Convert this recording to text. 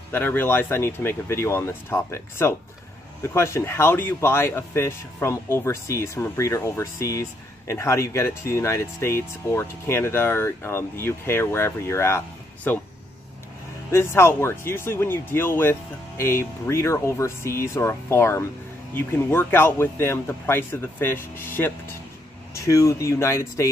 that I realized I need to make a video on this topic. So, the question, how do you buy a fish from overseas, from a breeder overseas, and how do you get it to the United States or to Canada or the UK or wherever you're at? So, this is how it works. Usually when you deal with a breeder overseas or a farm, you can work out with them the price of the fish shipped to the United States.